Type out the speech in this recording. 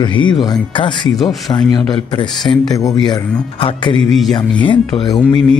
En casi 2 años del presente gobierno, acribillamiento de un ministro.